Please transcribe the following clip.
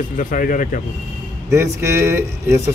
दर्शाया जा रहा है क्या? देश के यशस्वी।